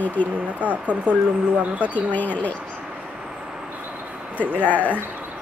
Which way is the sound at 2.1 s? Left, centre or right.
Left.